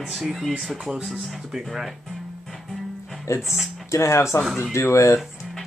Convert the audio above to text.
See who's the closest to being right. It's gonna have something to do with.